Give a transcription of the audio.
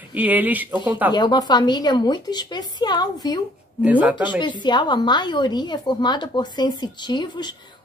E eles, eu contava. E é uma família muito especial, viu? Muito especial. A maioria é formada por sensitivos.